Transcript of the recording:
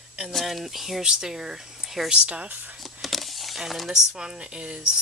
And then here's their hair stuff. And then this one is